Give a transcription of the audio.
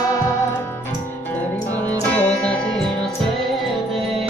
Lágrimas de rosas inocentes.